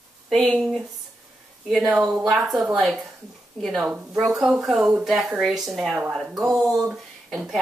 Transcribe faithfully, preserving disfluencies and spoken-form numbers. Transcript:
things, you know, lots of like, you know, Rococo decoration. They had a lot of gold and